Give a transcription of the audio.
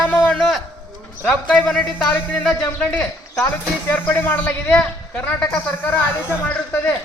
ಗ್ರಾಮವನ್ನು ರಬಕವಿ ಬನಹಟ್ಟಿ ತಾಲೂಕಿನಿಂದ ಜಮಖಂಡಿ ತಾಲೂಕಿಗೆ ಸೇರ್ಪಡೆ ಮಾಡಲಾಗಿದೆ. ಕರ್ನಾಟಕ ಸರ್ಕಾರ ಆದೇಶ ಮಾಡಿರುತ್ತದೆ.